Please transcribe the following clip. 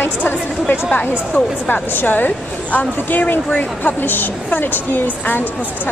Going to tell us a little bit about his thoughts about the show. The Gearing Group publish furniture news and hospitality.